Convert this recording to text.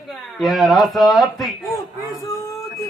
என் ராசாத்தி.